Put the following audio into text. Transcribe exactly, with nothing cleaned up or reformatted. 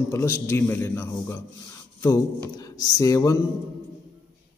Plus D में लेना होगा। तो सेवन।